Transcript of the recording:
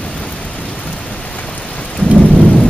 (no speech)